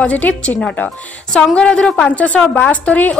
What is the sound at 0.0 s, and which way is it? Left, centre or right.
Speech, centre.